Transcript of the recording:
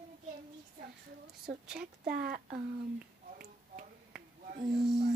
So check that.